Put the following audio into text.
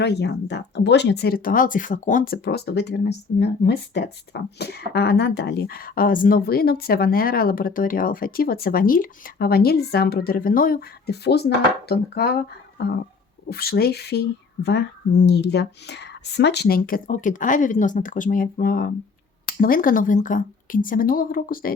Троянда. Обожнюю цей ритуал, цей флакон, це просто витвір мистецтва. А надалі, з новинок це Ванера, лабораторія Olfattivo, це ваніль, а ваніль з амбродеревиною, дифузна, тонка, в шлейфі ванілля. Смачненьке. Orchid Ivy, відносно також моя новинка кінця минулого року, здається.